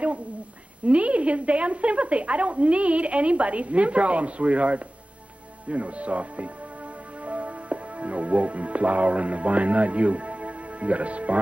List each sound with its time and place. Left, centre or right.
0.8 s a woman's voice: right